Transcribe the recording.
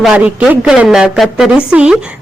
ವಾರಿ ಕೇಕ್ಗಳನ್ನ ಕತ್ತರಿಸಿ.